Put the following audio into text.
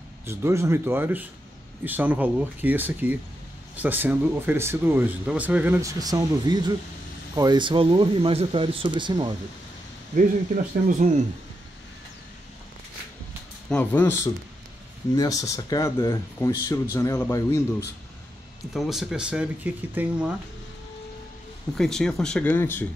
De dois dormitórios, está no valor que esse aqui está sendo oferecido hoje. Então você vai ver na descrição do vídeo qual é esse valor e mais detalhes sobre esse imóvel. Veja que nós temos um avanço nessa sacada com estilo de janela by Windows. Então você percebe que aqui tem um cantinho aconchegante.